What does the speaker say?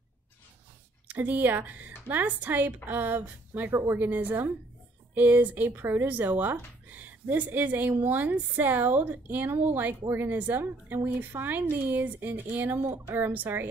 The last type of microorganism is a protozoa. This is a one-celled animal-like organism, and we find these in